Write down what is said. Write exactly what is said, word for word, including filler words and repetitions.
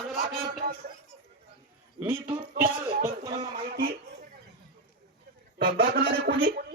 साजरा करतो. मी दूध प्यालोय, पण कोणाला माहिती? पण बघणारे कोणी?